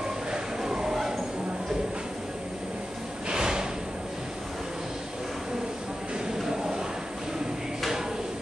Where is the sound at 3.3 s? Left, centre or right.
Centre.